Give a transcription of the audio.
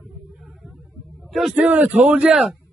Just do what I told you.